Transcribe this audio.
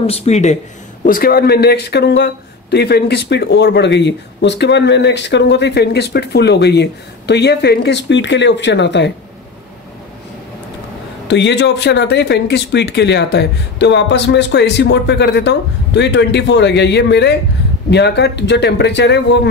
Speed है। उसके बाद मैं नेक्स्ट करूंगा तो ये फैन की स्पीड और बढ़ गई है। उसके बाद मैं नेक्स्ट करूंगा तो ये फैन की स्पीड फुल हो गई है। तो ये फैन की स्पीड के लिए ऑप्शन आता है। तो ये जो ऑप्शन आता है ये फैन की स्पीड के लिए आता है। तो वापस मैं इसको एसी मोड पे कर देता हूँ तो ये 24 आ गया। ये मेरे यहाँ का जो टेम्परेचर है वो।